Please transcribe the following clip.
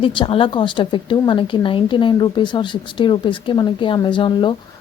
ఇది చాలా cost effective. మనకి 99 rupees are 60 రూపీస్కి మనకి అమెజాన్లో.